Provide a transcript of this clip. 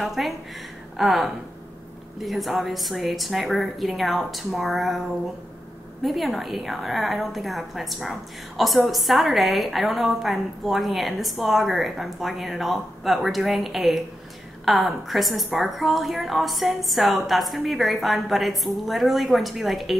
Shopping, because obviously tonight we're eating out, tomorrow maybe I'm not eating out. I don't think I have plans tomorrow. Also Saturday, I don't know if I'm vlogging it in this vlog or if I'm vlogging it at all, but we're doing a Christmas bar crawl here in Austin, so that's gonna be very fun, but it's literally going to be like a